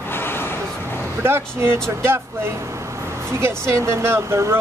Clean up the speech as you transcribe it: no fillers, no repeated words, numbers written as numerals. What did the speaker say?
The production units are definitely, if you get sand in them, they're